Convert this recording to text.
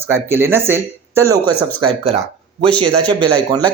Subscribe केले नसेल तर लवकर सबस्क्राईब करा व शेजारच्या बेल आयकॉनला.